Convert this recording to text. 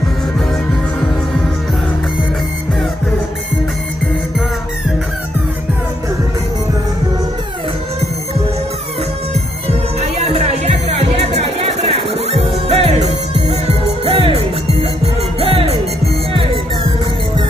Allá atrás, allá atrás, allá atrás, allá atrás. Hey, hey, hey, hey.